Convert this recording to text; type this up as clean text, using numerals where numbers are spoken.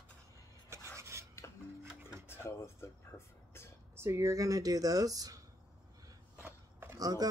You can tell if they're perfect. So you're going to do those? I'll go.